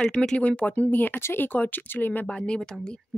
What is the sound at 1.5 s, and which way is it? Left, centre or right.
Speech, left.